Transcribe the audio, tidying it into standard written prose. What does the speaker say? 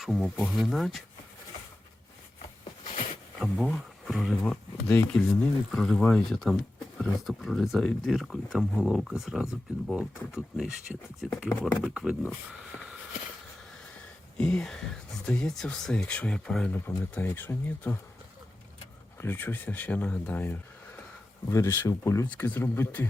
Шумопоглинач. Або деякі ліниві проривають, отам просто прорізають дирку, і там головка зразу під болт, тут нижче, тут є такий горбик видно. І здається все, якщо я правильно пам'ятаю. Якщо ні, то включуся, ще нагадаю. Вирішив по-людськи зробити.